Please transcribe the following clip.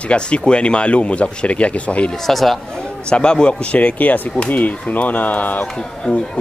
Katika siku yani maalumu za kusherekea Kiswahili. Sasa sababu ya kusherekea siku hii tunaona.